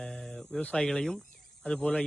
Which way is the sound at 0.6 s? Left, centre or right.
Left.